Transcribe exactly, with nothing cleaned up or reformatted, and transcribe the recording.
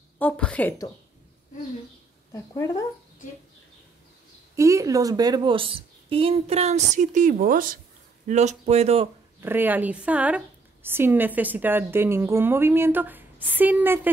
Objeto. Ujú. ¿De acuerdo? Sí. Y los verbos intransitivos los puedo realizar sin necesidad de ningún movimiento, sin necesidad.